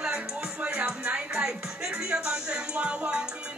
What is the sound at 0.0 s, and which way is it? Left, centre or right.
Music, right.